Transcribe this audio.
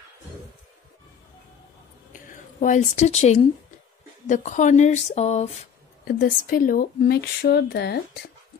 While stitching the corners of this pillow, make sure that